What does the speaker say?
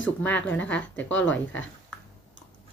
สุกมากแล้วนะคะ แต่ก็อร่อยค่ะ